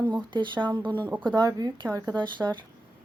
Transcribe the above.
Muhteşem bunun. O kadar büyük ki arkadaşlar.